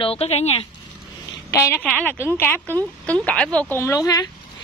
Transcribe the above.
Được đó cả nhà. Cây nó khá là cứng cáp, cứng cỏi vô cùng luôn ha.